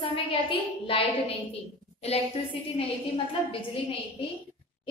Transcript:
समय क्या थी? लाइट नहीं थी, इलेक्ट्रिसिटी नहीं थी, मतलब बिजली नहीं थी।